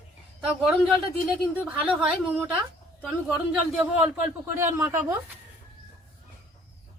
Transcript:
তাও গরম জলটা দিলে কিন্তু ভালো হয় মোমোটা। তো আমি গরম জল দেবো অল্প অল্প করে আর মাখাবো।